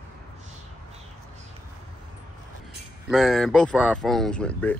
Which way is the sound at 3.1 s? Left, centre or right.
Centre.